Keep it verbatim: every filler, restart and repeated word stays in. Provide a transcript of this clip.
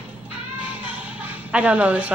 I don't know this song.